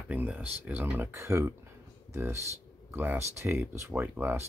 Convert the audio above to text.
This is I'm going to coat this glass tape, this white glass.